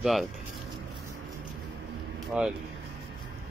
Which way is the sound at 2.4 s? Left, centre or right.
Centre.